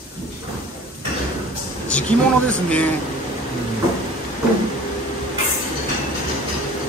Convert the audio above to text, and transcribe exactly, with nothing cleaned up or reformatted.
時期物ですね。うん。